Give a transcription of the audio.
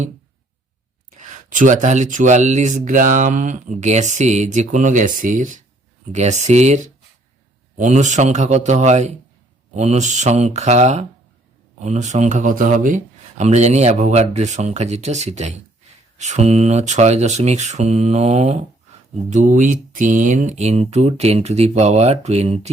তাহলে 44 গ্রাম গ্যাসে, যে কোনো গ্যাসের অণুর সংখ্যা কত হয়? অণুর সংখ্যা কত হবে? আমরা জানি অ্যাভোগাড্রোর সংখ্যা যেটা সেটাই 6.023 into 10 to the power 20।